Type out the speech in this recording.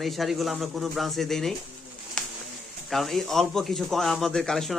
এই শাড়িগুলো আমরা কোনো ব্রাঞ্চে দেই নাই, কারণ এই অল্প কিছু আমাদের কালেকশন।